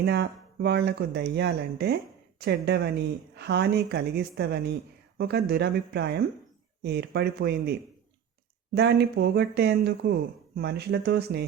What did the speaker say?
అయినా వాళ్లకు దయ్యాలంటే చెడ్డవని, హాని కలిగిస్తవని ఒక దురభిప్రాయం ఏర్పడిపోయింది. దాన్ని పోగొట్టేందుకు మనుషులతో స్నేహం.